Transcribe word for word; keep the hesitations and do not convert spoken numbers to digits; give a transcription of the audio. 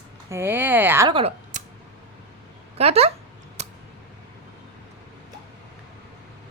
হ্যাঁ, আরো করো। কত?